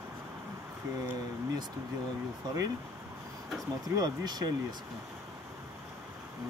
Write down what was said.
К месту, где ловил форель. Смотрю, обвисшая леска.